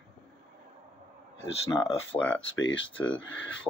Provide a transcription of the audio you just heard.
It's not a flat space to